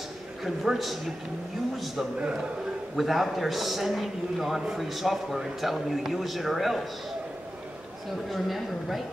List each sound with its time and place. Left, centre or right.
0.4 s a man's voice: centre
2.1 s a man's voice: right
3.0 s a man's voice: centre
8.3 s a man's voice: centre